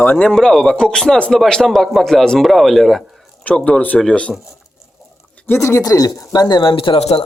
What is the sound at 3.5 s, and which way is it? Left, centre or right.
Speech, centre.